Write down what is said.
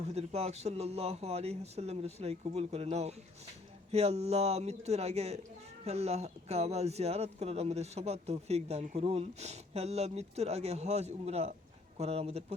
হুজুর পাক সাল্লাল্লাহু আলাইহি ওয়াসাল্লাম রসুলাই কবুল করে নাও। হে আল্লাহ, মৃত্যুর আগে হে আল্লাহ কাবা জিয়ারত করার আমাদের সবার তৌফিক দান করুন। হে আল্লাহ, মৃত্যুর আগে হজ উমরা করার আমাদের।